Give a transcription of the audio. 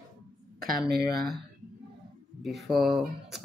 camera before.